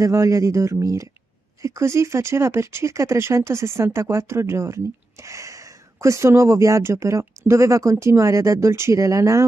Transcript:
Voglia di dormire. E così faceva per circa 364 giorni. Questo nuovo viaggio però doveva continuare ad addolcire la